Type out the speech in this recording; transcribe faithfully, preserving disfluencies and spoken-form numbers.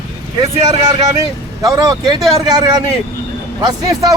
కేసీఆర్ గారు కానీ, గౌరవ కేటీఆర్ గారు కానీ ప్రశ్నిస్తా.